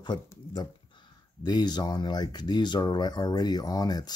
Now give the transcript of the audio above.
Put these on, like these are already on it.